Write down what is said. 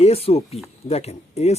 SOP দেখেন।